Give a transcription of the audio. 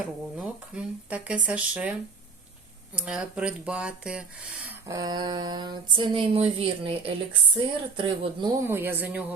Таке саше придбати. Це неймовірний еліксир, три в одному. Я за нього